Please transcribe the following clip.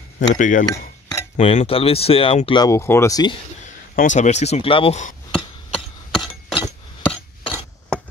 Ya le pegué algo. Bueno, tal vez sea un clavo. Ahora sí. Vamos a ver si es un clavo.